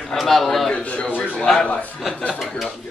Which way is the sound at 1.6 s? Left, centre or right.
Left.